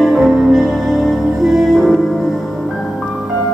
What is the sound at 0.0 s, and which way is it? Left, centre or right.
Music, centre.